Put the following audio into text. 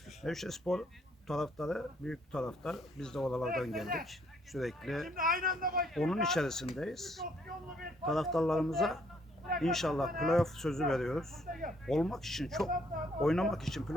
Nevşehirspor taraftarı büyük taraftar. Biz de oralardan geldik. Sürekli onun içerisindeyiz. Taraftarlarımıza inşallah playoff sözü veriyoruz. Olmak için çok, oynamak için.